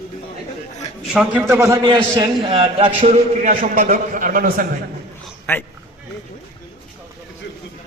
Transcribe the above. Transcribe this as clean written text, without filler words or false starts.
সংক্ষিপ্ত কথা নিয়ে আসছেন ডাকসুর ক্রীড়া সম্পাদক আরমান হোসেন ভাই।